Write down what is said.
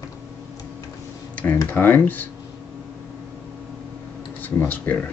And times sigma square.